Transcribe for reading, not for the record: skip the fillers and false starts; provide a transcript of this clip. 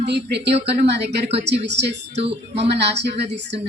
ప్రతి ఒక్కరు మా దగ్గరకు వచ్చి విష్ చేస్తూ మమ్మల్ని ఆశీర్వదిస్తున్నారు.